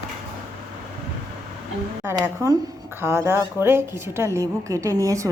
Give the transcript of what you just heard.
আর এখন খাওয়া দাওয়া করে কিছুটা লেবু কেটে নিয়ে চলে।